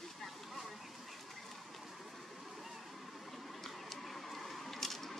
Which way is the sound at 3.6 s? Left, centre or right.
Centre.